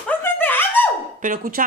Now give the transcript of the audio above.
Pero escúchame.